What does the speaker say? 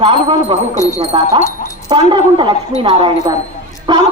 శాలువాలు బహూకరించిన దాత కొండ్రగుంట లక్ష్మీనారాయణ గారు. ప్రముఖ.